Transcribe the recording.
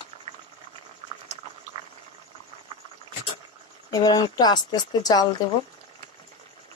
এবার আমি একটু আস্তে আস্তে জাল দেব।